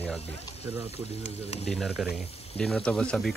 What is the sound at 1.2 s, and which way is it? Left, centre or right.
Speech, left.